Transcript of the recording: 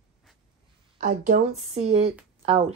I don't see it out.